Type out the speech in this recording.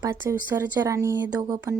बाप्पाचं विसर्जन आणि हे दोघं पण.